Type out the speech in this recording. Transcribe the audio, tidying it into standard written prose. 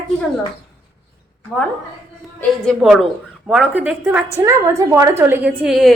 কি জন্য বল? এই যে বড়, বড়কে দেখতে পাচ্ছে না, বলছে বড় চলে গেছে।